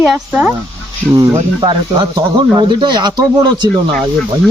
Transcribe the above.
আর তখন নদীটা এত বড় ছিল না, এ ভেঙে।